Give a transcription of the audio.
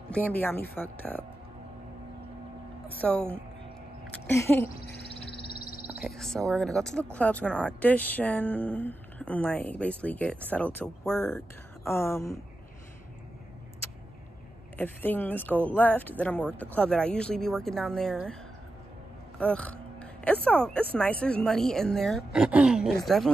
Bambi got me fucked up. So, okay, so we're gonna go to the clubs, we're gonna audition, and like basically get settled to work. If things go left, then I'm gonna work the club that I usually be working down there. Ugh, it's nice. There's money in there. There's definitely